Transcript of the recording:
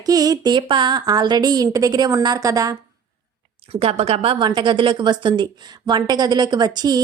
దీప already ఇంటి దగ్గరే ఉన్నారు కదా. గబగబా వంటగదిలోకి వస్తుంది. వంటగదిలోకి వచ్చి